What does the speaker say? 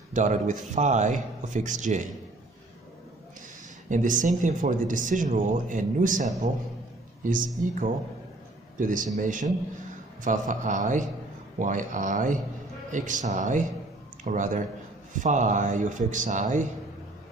Dotted with phi of xj. And the same thing for the decision rule, a new sample is equal to the summation of alpha I, yi, xi, or rather phi of xi.